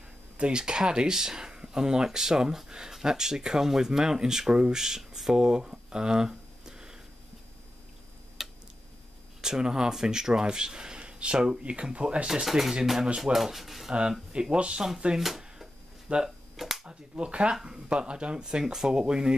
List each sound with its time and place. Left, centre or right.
0.4 s speech: right
8.4 s a sound: centre
9.4 s speech: centre
11.3 s speech: centre
11.6 s speech: right
12.4 s speech: centre
14.3 s speech: right
15.1 s a sound: centre
16.1 s speech: right
16.5 s a sound: centre
16.8 s speech: right